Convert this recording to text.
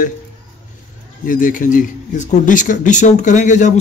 ये देखें जी, इसको डिश आउट करेंगे जब।